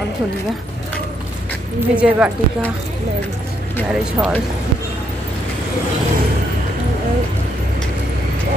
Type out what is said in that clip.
खुल गया। Vijay Vatika marriage hall.